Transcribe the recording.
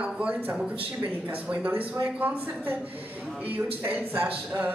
U Vodicama kod Šibenika smo imali svoje koncerte i učiteljica